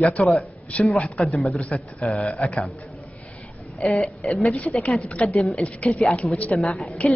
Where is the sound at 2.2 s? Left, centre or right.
Left.